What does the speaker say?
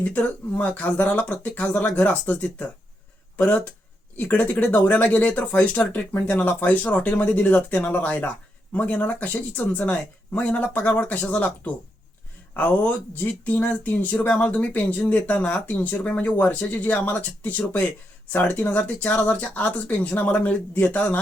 तर खासदाराला, प्रत्येक खासदाराला घर असतंच तिथं. परत इकडे तिकडे दौऱ्याला गेले तर 5 स्टार ट्रीटमेंट त्यांना, 5 स्टार हॉटेलमध्ये दिले जातं त्यांना राहायला. मग यांना कशाची चणचण आहे? मग यांना पगारवाढ कशाचा लागतो? अहो, जी 300 रुपये आम्हाला तुम्ही पेन्शन देता ना, 300 रुपये म्हणजे वर्षाचे जे आम्हाला 3600 रुपये, 3500 ते 4000च्या आतच पेन्शन आम्हाला देता ना.